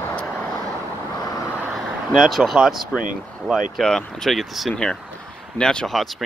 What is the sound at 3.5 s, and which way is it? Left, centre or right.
Speech, centre.